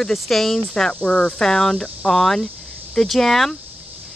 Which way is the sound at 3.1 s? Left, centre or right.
Centre.